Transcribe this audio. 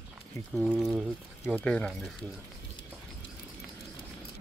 行く予定なんです。